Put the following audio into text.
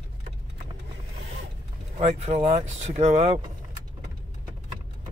Wait for the lights to go out.